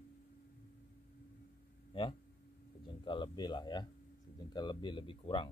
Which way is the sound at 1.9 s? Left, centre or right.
Left.